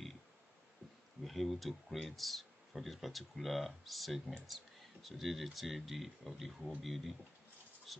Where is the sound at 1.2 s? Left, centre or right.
Centre.